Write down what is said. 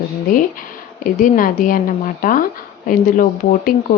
ఉంది. ఇది నది అన్నమాట. ఇందులో బోటింగ్.